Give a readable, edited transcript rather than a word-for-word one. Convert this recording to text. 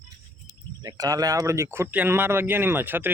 ને કાલે આપણે જે ખૂટિયાને મારવા ગયા ને એમાં છત્રી.